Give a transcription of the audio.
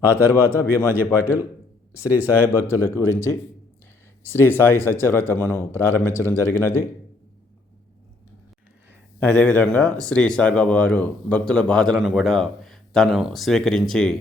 ఆ తర్వాత భీమాజీ పాటిల్ శ్రీ సాయి భక్తుల గురించి శ్రీ సాయి సత్యవ్రతమును ప్రారంభించడం జరిగినది. అదేవిధంగా శ్రీ సాయిబాబా వారు భక్తుల బాధలను కూడా తాను స్వీకరించి.